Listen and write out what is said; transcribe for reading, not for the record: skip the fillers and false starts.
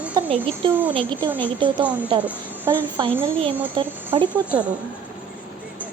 Negative negative నెగిటివ్తో ఉంటారు. వాళ్ళు finally ఏమవుతారు? పడిపోతారు.